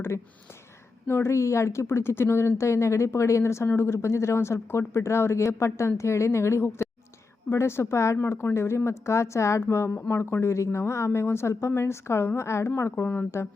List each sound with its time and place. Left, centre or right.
1.0 s a woman's voice: left